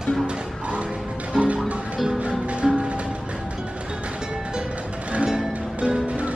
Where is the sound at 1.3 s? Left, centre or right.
Right.